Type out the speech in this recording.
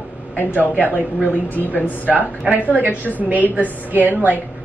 And don't get like really deep and stuck. And I feel like it's just made the skin like